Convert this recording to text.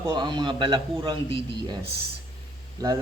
Po ang mga balahurang DDS. Lalo